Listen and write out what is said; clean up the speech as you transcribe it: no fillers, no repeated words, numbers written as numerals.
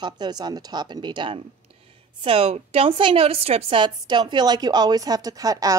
Pop those on the top and be done. So don't say no to strip sets. Don't feel like you always have to cut out.